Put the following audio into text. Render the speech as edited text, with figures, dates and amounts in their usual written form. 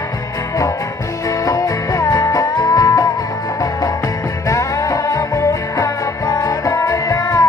Namun apa daya.